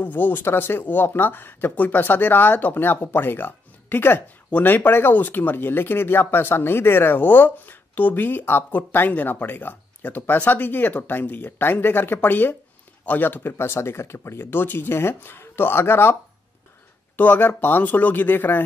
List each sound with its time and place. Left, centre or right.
0.0 s speech: left
17.2 s speech: left